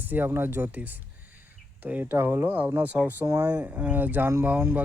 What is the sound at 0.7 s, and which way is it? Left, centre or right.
Speech, right.